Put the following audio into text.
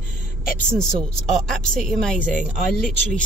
Epsom salts are absolutely amazing. I literally